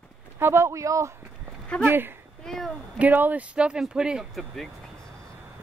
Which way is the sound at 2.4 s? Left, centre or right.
Centre.